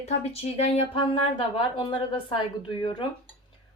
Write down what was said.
Tabii çiğden yapanlar da var. Onlara da saygı duyuyorum.